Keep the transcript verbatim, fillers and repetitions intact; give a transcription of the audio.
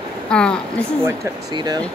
Um, this is White tuxedo.